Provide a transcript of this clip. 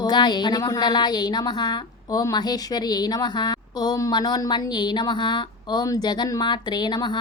దుర్గాయై నమః. కుండలాయై నమః. ఓం మహేశ్వర్యై నమః. ఓం మనోన్మన్యై నమః. ఓం జగన్మాత్రే నమః.